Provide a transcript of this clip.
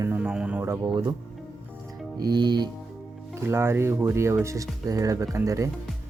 ನಾವು ನೋಡಬಹುದು. ಈ ಕಿಲಾರಿ ಹೋರಿಯ ವೈಶಿಷ್ಟ್ಯತೆ ಹೇಳಬೇಕೆಂದರೆ.